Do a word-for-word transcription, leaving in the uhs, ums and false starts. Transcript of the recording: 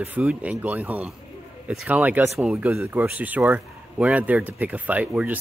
Their food and going home. It's kind of like us when we go to the grocery store. We're not there to pick a fight. We're just